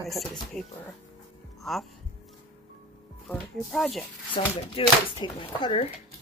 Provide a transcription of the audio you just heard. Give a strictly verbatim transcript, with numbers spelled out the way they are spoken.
I cut this paper off for your project. So I'm going to do is take my cutter.